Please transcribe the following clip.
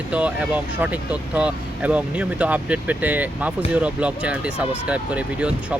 এবং সঠিক তথ্য এবং নিয়মিত আপডেট পেতে মাহফুজ ইউরো ব্লগ চ্যানেলটি সাবস্ক্রাইব করে ভিডিও সব।